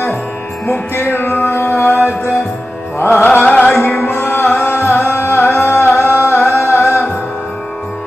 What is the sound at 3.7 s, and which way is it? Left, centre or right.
Music, left.